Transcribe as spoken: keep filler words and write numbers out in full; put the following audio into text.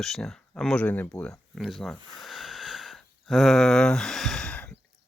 А може, і не буде, не знаю. Е,